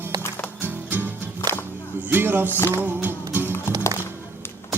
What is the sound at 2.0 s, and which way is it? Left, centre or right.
Music, right.